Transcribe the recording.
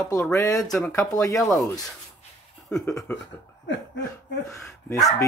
Couple of reds and a couple of yellows. Miss B.